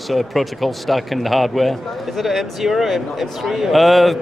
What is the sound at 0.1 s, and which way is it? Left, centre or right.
Speech, centre.